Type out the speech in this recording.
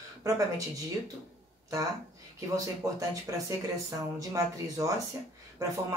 Propriamente dito, tá? Que vão ser importantes para a secreção de matriz óssea, para a formação.